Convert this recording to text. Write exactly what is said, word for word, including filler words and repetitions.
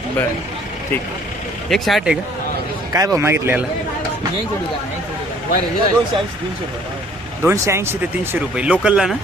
बरं, ठीक. एकशे आठ आहे का? काय भाव मागितलं याला? दोनशे ऐंशी तीनशे. दोनशे ऐंशी ते तीनशे रुपये लोकलला ना?